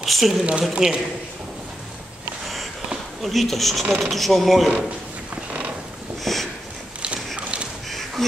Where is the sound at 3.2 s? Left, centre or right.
Centre.